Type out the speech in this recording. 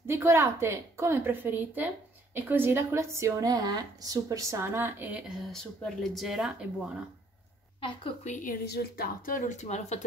Decorate come preferite e così la colazione è super sana e super leggera e buona. Ecco qui il risultato, l'ultima l'ho fatta.